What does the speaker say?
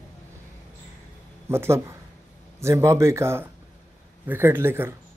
मतलब जिम्बाब्वे का विकेट लेकर।